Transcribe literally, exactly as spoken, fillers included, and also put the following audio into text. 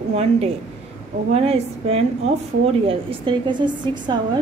One day over a span of four year. इस तरीके से सिक्स आवर।